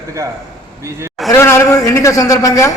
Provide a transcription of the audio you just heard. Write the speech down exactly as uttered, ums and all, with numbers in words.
BJP ఇరవై నాలుగు ఎన్నికల సందర్భంగా.